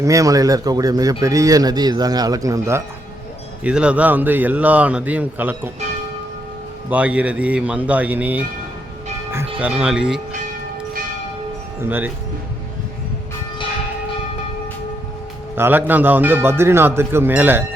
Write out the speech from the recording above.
இமயமலையில் இருக்கக்கூடிய மிகப்பெரிய நதி இதுதாங்க அலக்நந்தா. இதில் தான் வந்து எல்லா நதியும் கலக்கும். பாகீரதி, மந்தாகினி, கர்ணாலி, இது மாதிரி. அலக்நந்தா வந்து பத்ரிநாத்துக்கு மேலே.